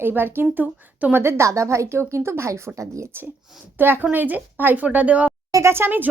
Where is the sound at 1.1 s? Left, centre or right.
Right.